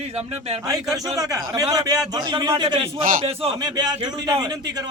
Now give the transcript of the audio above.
અમને મહેરબાની કરશું કાકા. અમે તો બે હાથ જોડીને વિનંતી બેસવું હોય તો બેસો. અમે બે હાથ જોડીને વિનંતી કરવા.